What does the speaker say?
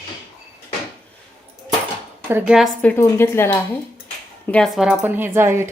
तर गॅस पेटवून घेतलेला आहे. गॅसवर आपण हे जाळी.